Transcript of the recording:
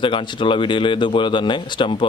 കാണിച്ചിട്ടുള്ള വീഡിയോയിൽ ഇതുപോലെ തന്നെ സ്റ്റമ്പ്.